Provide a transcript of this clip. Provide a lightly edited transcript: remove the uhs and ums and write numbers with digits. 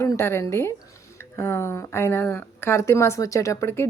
ఉంటారండి. ఆయన కార్తీక మాసం వచ్చేటప్పటికి.